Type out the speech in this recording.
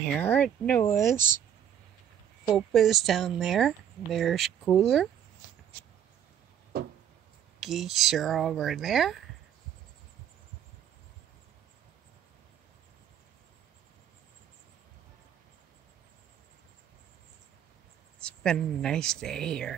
Here at Noah's. Hope is down there. There's Cooler. Geese are over there. It's been a nice day here.